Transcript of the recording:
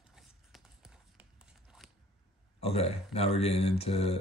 Okay, now we're getting into